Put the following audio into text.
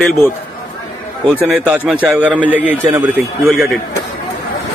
Both wholesale में ताजमहल चाय वगैरह मिल जाएगी, each and everything you will get it.